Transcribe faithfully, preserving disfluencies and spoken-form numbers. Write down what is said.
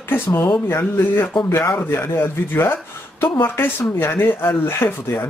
قسم home يعني اللي يقوم بعرض يعني الفيديوهات، ثم قسم يعني الحفظ يعني.